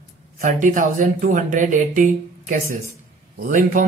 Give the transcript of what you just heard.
30,280 cases. Lymphoma.